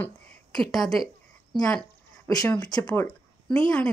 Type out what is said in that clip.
കിട്ടാതെ ഞാൻ വിഷമിപ്പിച്ചപ്പോൾ നീയാണ്.